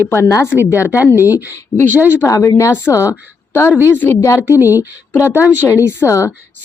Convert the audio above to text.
50 विद्यार्थ्यांनी विशेष प्रावीण्यासह तर 20 विद्यार्थिनी प्रथम श्रेणीसह.